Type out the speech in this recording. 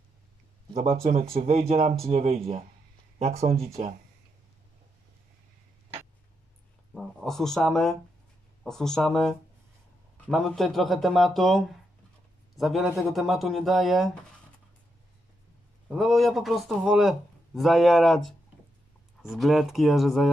Zobaczymy, czy wyjdzie nam, czy nie wyjdzie. Jak sądzicie? No, osuszamy. Osuszamy. Mamy tutaj trochę tematu. Za wiele tego tematu nie daję. No bo ja po prostu wolę zajarać z bletki, a że zajarać.